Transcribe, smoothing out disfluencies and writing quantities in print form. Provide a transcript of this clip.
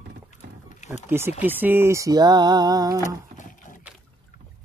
Kisi-kisi siya.